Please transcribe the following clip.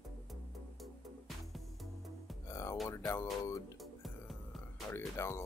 I want to download, how do you download?